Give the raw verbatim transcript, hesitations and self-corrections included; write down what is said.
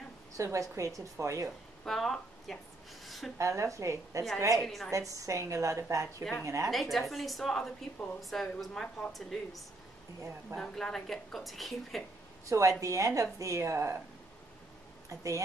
So it was created for you. Well, yes. Oh, lovely. That's great. Yeah, it's really nice. That's saying a lot about you yeah. being an actress. They definitely saw other people, so it was my part to lose. Yeah. Wow. And I'm glad I get got to keep it. So at the end of the uh, at the